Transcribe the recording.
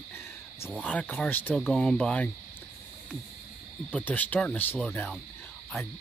There's a lot of cars still going by, but they're starting to slow down. I